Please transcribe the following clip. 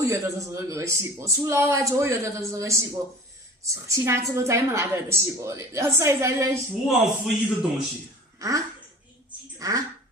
月的这是个西瓜，除了外就月的这是个西瓜，其他这个再没拿这个西瓜的，然后晒晒晒。不忘复议的东西。啊？啊？